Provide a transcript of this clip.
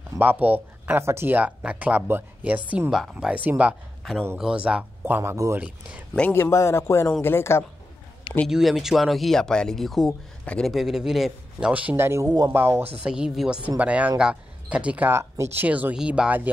Ambapo anafuatia na klabu ya Simba ambaye Simba anaongoza kwa magoli mengi ambayo yanakuwa yanaongeleka ni juu ya michuano hii hapa ya ligi kuu, lakini pia vile vile na ushindani huu ambao sasa hivi wa Simba na Yanga katika michezo hii baadhi.